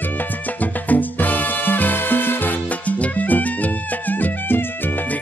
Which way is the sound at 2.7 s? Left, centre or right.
Left.